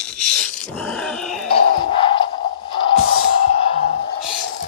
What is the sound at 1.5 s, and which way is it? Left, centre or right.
Music, centre.